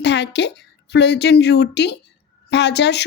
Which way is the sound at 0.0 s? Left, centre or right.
Left.